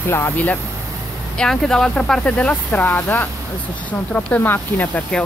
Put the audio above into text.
Ciclabile. E anche dall'altra parte della strada, adesso ci sono troppe macchine perché